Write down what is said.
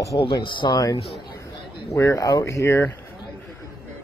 Holding signs. We're out here.